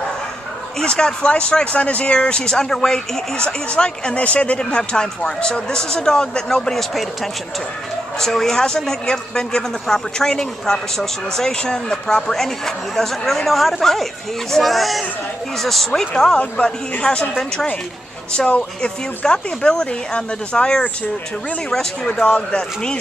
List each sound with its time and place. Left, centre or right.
0.7 s speech: centre
8.2 s speech: centre
16.3 s speech: centre
18.3 s speech: centre